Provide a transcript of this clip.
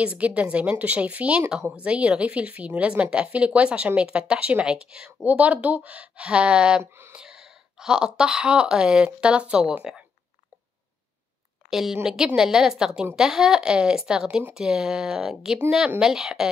جدا زي ما أنتم شايفين اهو، زي رغيف الفينو، لازم تقفلي كويس عشان ما يتفتحش معاكي. وبرده هقطعها 3 صوابع. الجبنة اللي أنا استخدمتها، استخدمت جبنه ملح.